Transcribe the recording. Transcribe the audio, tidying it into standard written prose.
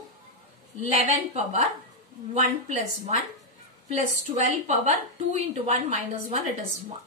11 power 1 plus 1 plus 12 power 2 into 1 minus 1, it is 1.